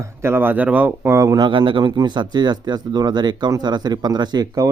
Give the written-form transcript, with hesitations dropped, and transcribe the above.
त्याला बाजारभाव उन्हाळा कांदा कमीत कमी 700, जास्तीत जास्त 2051, सरासरी 1551.